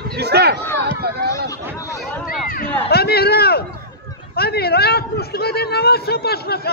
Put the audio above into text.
İşte. Ay Mehran! Ay Mehran, ayaq boşluğa da nə varsa basmasan.